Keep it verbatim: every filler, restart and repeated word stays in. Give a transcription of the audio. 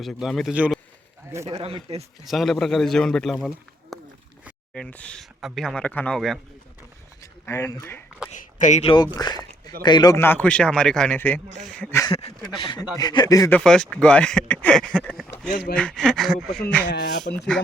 शकतो आम्ही तर जेवलो. चांगल्या प्रकारे जेवण भेटलं आम्हाला. फ्रेंड्स, अभी हमारा खाना हो गया एंड कई लोग कई लोग नाखुश है हमारे खाने से. This is the first guy. Yes भाई, मेरे को पसंद नहीं आया. अपन सीधा.